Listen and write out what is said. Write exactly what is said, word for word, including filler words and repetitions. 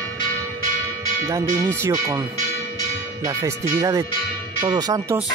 Dando inicio con la festividad de Todos Santos.